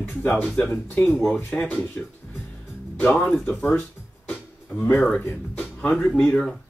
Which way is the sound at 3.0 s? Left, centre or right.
Left.